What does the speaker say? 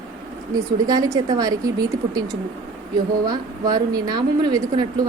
నీ సుడిగాలి చేత వారికి భీతి పుట్టించుము. యెహోవా, వారు నీ నామమును వెదుకునట్లు.